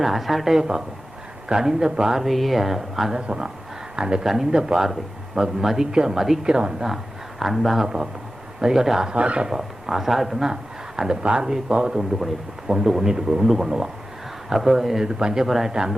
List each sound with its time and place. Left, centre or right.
0.0 s a man's voice: centre
2.2 s speech: centre
3.2 s speech: right
4.2 s a man's voice: centre
6.5 s speech: right
6.8 s speech: centre
7.9 s a man's voice: centre
9.1 s speech: right
9.5 s a man's voice: centre
10.5 s a sound: centre
11.2 s a man's voice: right; by 15.7 s centre